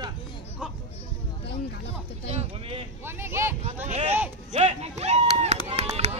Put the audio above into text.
Time घाला फक्त time.